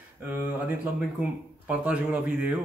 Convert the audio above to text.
غادي نطلب منكم بارطاجيو la vidéo.